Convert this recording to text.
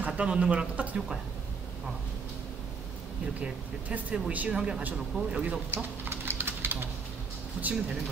갖다 놓는 거랑 똑같은 효과야. 이렇게 테스트 해보기 쉬운 환경 갖춰놓고 여기서부터 붙이면 되는 거야.